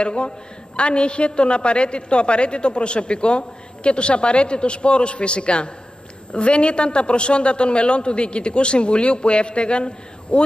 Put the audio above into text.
Έργο, αν είχε το απαραίτητο προσωπικό και τους απαραίτητους πόρους φυσικά. Δεν ήταν τα προσόντα των μελών του Διοικητικού Συμβουλίου που έφταιγαν,